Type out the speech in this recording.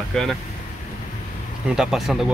Bacana. Vamos tá passando agora.